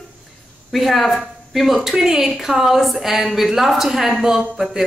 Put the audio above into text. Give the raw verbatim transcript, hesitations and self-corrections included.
We have, we milk twenty-eight cows and we'd love to hand milk, but there